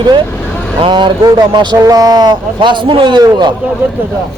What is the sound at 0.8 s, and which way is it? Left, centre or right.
Speech, right.